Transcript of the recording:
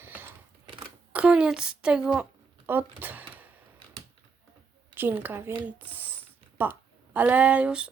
Koniec tego odcinka, więc pa. Ale już.